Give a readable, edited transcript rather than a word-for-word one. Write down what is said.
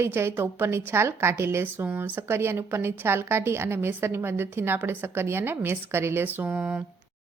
જાય તો ઉપરની છાલ કાઢી લેશું. સક્કરિયાની ઉપરની છાલ કાઢી અને મેસરની મદદથી આપણે સક્કરિયાને મેશ કરી લેશું.